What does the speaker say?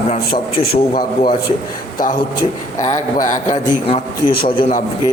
আপনার সবচেয়ে সৌভাগ্য আছে, তা হচ্ছে এক বা একাধিক আত্মীয় স্বজন আপনাকে।